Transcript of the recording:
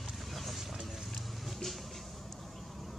អត់ស្អីណា។